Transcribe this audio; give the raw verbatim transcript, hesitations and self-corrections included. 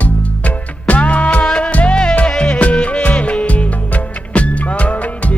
Polly, Polly.